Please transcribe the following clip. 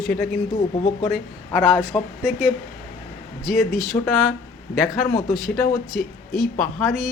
সেটা কিন্তু উপভোগ করে। আর সবথেকে যে দৃশ্যটা দেখার মতো সেটা হচ্ছে এই পাহাড়ি।